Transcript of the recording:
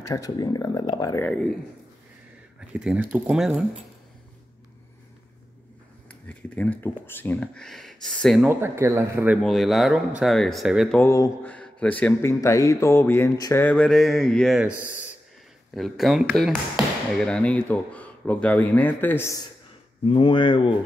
Chacho, bien grande la pared ahí. Aquí tienes tu comedor. Y aquí tienes tu cocina. Se nota que la remodelaron, ¿sabes? Se ve todo recién pintadito, bien chévere. Yes. El counter, el granito, los gabinetes nuevos.